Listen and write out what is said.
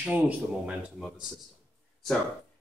Change the momentum of a system. So